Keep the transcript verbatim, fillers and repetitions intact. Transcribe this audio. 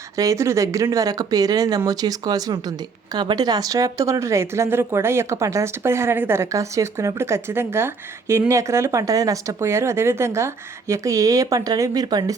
రైతులు దగ్గరుండి వారి యొక్క పేరు అనేది నమోదు చేసుకోవాల్సి ఉంటుంది. కాబట్టి రాష్ట్ర వ్యాప్తంగా ఉన్న రైతులందరూ కూడా ఈ యొక్క పంట నష్ట పరిహారానికి దరఖాస్తు చేసుకున్నప్పుడు ఖచ్చితంగా ఎన్ని ఎకరాలు పంట అనేది నష్టపోయారు, అదేవిధంగా ఈ యొక్క ఏ ఏ పంటలు అనేవి మీరు పండిస్తున్నారు.